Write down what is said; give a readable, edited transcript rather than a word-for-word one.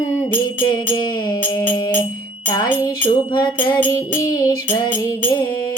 ವಂದಿತೆಗೆ, ತಾಯಿ ಶುಭಕರಿ ಈಶ್ವರಿಗೆ.